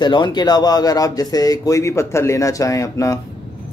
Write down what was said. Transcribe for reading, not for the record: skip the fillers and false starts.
Salon के अलावा अगर आप जैसे कोई भी पत्थर लेना चाहें अपना।